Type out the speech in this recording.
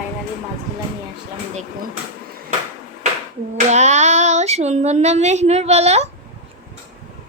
Finally মাছগুলো নিয়ে আসলাম, দেখুন। ওয়াও, সুন্দর না মেহনুর বলো?